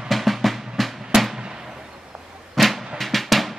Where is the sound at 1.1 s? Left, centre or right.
Centre.